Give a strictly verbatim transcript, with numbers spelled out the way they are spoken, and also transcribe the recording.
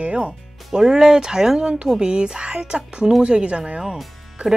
원래 자연 손톱이 살짝 분홍색이잖아요.